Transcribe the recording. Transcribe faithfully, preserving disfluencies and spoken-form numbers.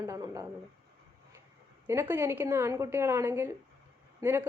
കൊണ്ടാണ് ഉണ്ടാകുന്നത്. നിനക്ക് ജനിക്കുന്ന ആൺകുട്ടികളാണെങ്കിൽ നിനക്ക്.